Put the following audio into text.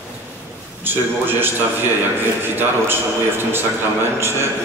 Czy młodzież ta wie, jak wielki dar otrzymuje w tym sakramencie?